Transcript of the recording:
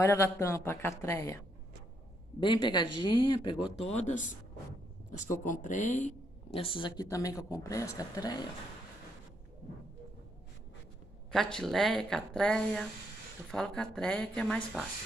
Olha da tampa, a catreia. Bem pegadinha, pegou todas as que eu comprei. Essas aqui também que eu comprei, as catreia. Catileia, catreia. Eu falo catreia que é mais fácil.